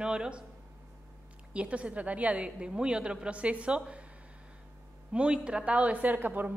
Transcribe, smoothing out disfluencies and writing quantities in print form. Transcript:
Sonoros, y esto se trataría de muy otro proceso, muy tratado de cerca por